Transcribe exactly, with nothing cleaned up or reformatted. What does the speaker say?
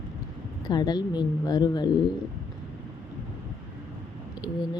கடல் மீன் வறுவல். இது என்ன?